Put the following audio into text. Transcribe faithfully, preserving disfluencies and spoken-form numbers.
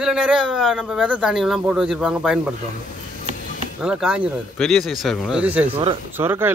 இதில் நிறையா நம்ம விதை தானியம்லாம் போட்டு வச்சுருப்பாங்க, பயன்படுத்துவாங்க. நல்லா காஞ்சிரும். அது பெரிய சைஸாக இருக்கும். பெரிய சைஸ். சொர சொரக்காய்.